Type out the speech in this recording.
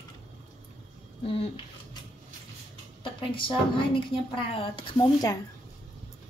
ទឹកប្រេងខ្យងហើយនាងខ្ញុំប្រើទឹកឃ្មុំចា។